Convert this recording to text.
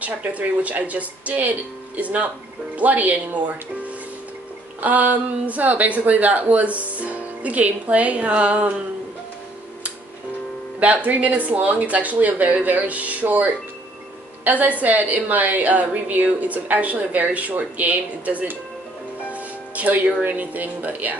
Chapter 3, which I just did, is not bloody anymore. So basically that was the gameplay. About 3 minutes long. It's actually a very, very short, as I said in my review, it's actually a very short game. It doesn't kill you or anything, but yeah.